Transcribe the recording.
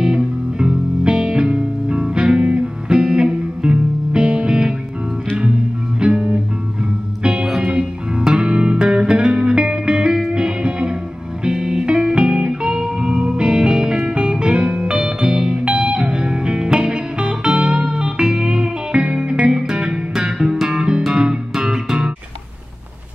(no speech)